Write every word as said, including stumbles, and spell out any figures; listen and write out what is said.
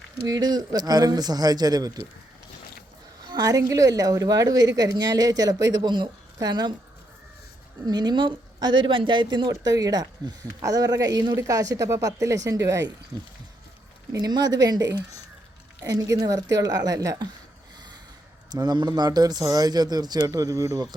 വീട് വെക്കണം. ആരെങ്കിലും സഹായിച്ചാലേ പറ്റൂ. ആരെങ്കിലും അല്ല, ഒരുപാട് പേര് കരിഞ്ഞാലേ ചിലപ്പോൾ ഇത് പൊങ്ങും. കാരണം മിനിമം അതൊരു പഞ്ചായത്തിൽ നിന്ന് കൊടുത്ത വീടാണ്. അതവരുടെ കയ്യിൽ നിന്ന് കൂടി കാശിട്ടപ്പോൾ പത്ത് ലക്ഷം രൂപയായി. മിനിമം അത് വേണ്ടേ? എനിക്ക് നിവർത്തിയുള്ള ആളല്ല. എന്നാൽ നമ്മുടെ നാട്ടുകാർ സഹായിച്ചാൽ തീർച്ചയായിട്ടും ഒരു വീട് വെക്കാം.